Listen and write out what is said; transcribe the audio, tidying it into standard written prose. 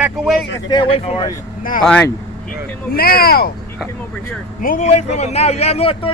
Back away and stay away from us. Now. Fine. Now. He came over here. Move away from us now. You have no authority.